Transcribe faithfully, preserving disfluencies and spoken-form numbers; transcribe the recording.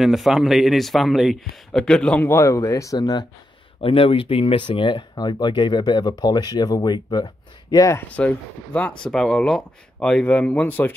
In the family, in his family, a good long while this, and uh, I know he's been missing it. I, I gave it a bit of a polish the other week, but yeah, so that's about a lot. I've um, once I've